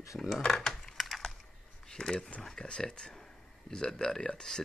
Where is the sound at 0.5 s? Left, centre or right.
Centre.